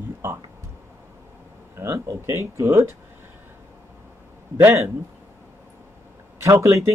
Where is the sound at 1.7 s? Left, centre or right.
Right.